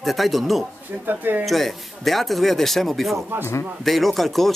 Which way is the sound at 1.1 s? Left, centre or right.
Right.